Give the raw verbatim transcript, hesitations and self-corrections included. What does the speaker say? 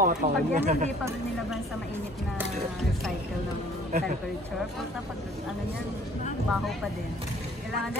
Pag yan hindi pa nilaban sa mainit na cycle ng temperature, puta pag ano yan, baho pa din. Kailangan.